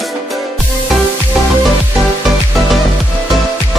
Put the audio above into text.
(no speech)